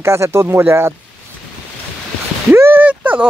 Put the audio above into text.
Em casa é todo molhado. Eita,